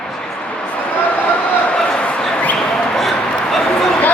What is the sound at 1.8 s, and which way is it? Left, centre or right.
Bow-wow, left.